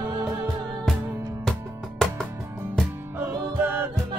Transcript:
Over the